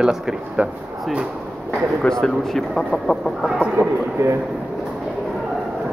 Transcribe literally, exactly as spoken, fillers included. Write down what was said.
Della scritta. Sì. Queste luci pa, pa, pa, pa, pa, pa, pa. Psichedeliche.